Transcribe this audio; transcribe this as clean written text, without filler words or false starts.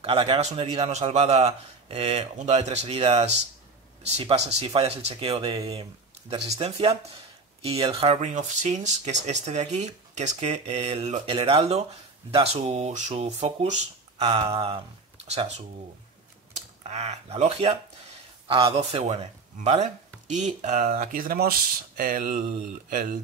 A la que hagas una herida no salvada, un dado de 3 heridas si fallas el chequeo de resistencia. Y el Harbinger of Sins, que es este de aquí, que es que el heraldo da su focus a... O sea, la logia a 12 UM, ¿vale? Y aquí tenemos el